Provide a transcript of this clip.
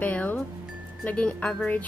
Naging average.